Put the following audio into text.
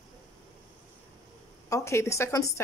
Okay, the second step.